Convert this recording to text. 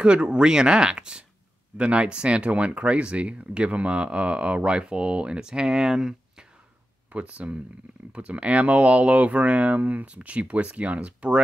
Could reenact the night Santa went crazy, give him a rifle in his hand, put some ammo all over him, some cheap whiskey on his breath.